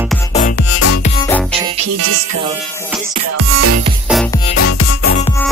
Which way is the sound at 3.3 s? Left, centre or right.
Right.